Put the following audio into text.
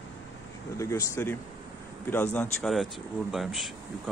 Şöyle göstereyim. Birazdan çıkar, evet buradaymış. Yukarı.